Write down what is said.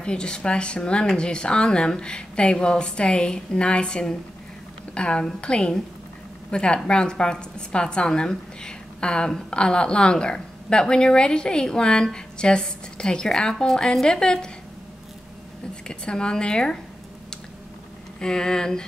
If you just splash some lemon juice on them, they will stay nice and clean without brown spots on them a lot longer. But when you're ready to eat one, just take your apple and dip it. Let's get some on there. And